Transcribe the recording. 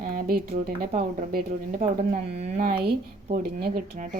ബീട്രൂട്ടിന്റെ powder നന്നായി പൊടിഞ്ഞ് കിട്ടണം കേട്ടോ.